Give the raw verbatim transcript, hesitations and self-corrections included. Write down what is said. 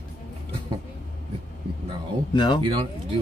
No. No? You don't do.